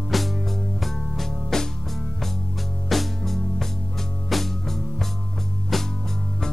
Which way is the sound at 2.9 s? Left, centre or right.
Centre.